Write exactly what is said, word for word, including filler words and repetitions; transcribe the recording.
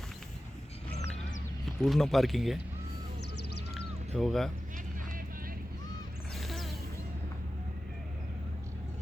ही पूर्ण पार्किंग आहे. हे बघा.